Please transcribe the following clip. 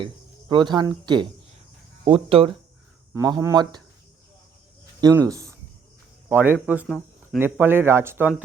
প্রধান কে? উত্তর মোহাম্মদ ইউনূস। পরের প্রশ্ন, নেপালের রাজতন্ত্রের।